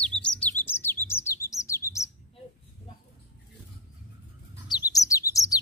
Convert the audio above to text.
(no speech)